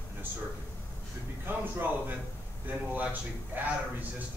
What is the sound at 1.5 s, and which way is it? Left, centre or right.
A man's voice, right.